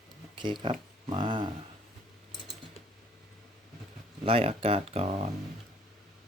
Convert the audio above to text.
โอเคครับ มา ไล่อากาศก่อน